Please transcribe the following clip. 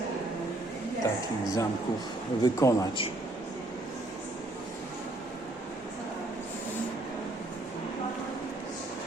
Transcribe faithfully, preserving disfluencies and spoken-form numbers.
Takich zamków wykonać.